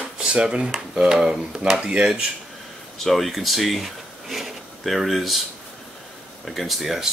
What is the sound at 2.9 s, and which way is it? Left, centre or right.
Speech, centre.